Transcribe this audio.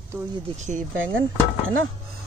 तो ये देखिए ये बैंगन है ना।